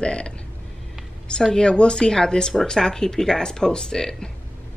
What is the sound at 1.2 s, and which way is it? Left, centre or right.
Speech, left.